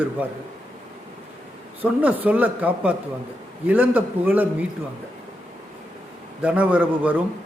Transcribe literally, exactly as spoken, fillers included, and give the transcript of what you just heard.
பெறுவார்கள். சொன்ன சொல்ல காப்பாற்றுவாங்க. இழந்த புகழை மீட்டுவாங்க. தனவரவு வரும்.